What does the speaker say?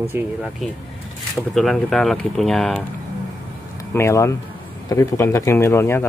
Kelinci lagi. Kebetulan kita lagi punya melon, tapi bukan daging melonnya,